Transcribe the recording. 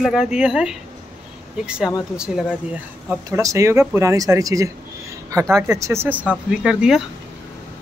लगा दिया है, एक श्यामा तुलसी लगा दिया है। अब थोड़ा सही हो गया, पुरानी सारी चीज़ें हटा के अच्छे से साफ भी कर दिया।